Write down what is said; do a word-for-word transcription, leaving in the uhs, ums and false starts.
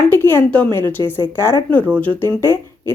కంటికి ఎంతో మేలు చేసే క్యారెట్ను రోజు తింటే.